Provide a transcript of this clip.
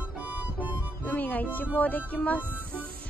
海が一望できます。